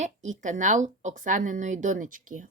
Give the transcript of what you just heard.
І канал Оксаниної донечки.